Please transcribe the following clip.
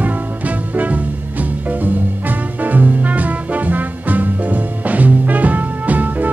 (no speech)